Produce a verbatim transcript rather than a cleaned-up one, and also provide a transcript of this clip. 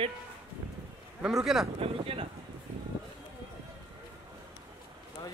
Ma'am रुके ना। Ma'am रुकिए ना।